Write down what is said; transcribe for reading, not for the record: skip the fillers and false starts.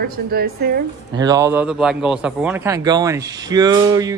Merchandise here. And here's all the other black and gold stuff. We want to kind of go in and show you